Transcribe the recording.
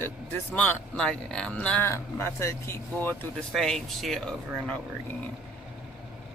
This month. Like, I'm not about to keep going through the same shit over and over again.